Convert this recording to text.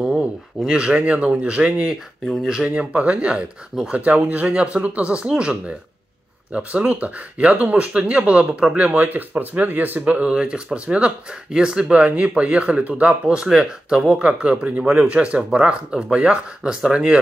Ну, унижение на унижении и унижением погоняет. Ну, хотя унижения абсолютно заслуженные. Абсолютно. Я думаю, что не было бы проблем у этих спортсменов, если бы они поехали туда после того, как принимали участие в боях на стороне.